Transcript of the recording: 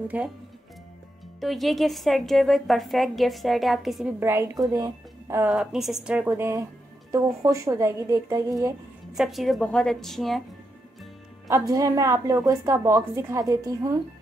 है। तो ये गिफ्ट सेट जो है वो एक perfect gift set है। आप किसी भी ब्राइड को दें, अपनी सिस्टर को दें, तो वो खुश हो जाएगी देखकर कि ये सब चीज़ें बहुत अच्छी हैं। अब जो है मैं आप लोगों को इसका बॉक्स दिखा देती हूँ।